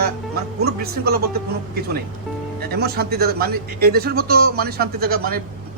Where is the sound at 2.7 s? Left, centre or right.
Right.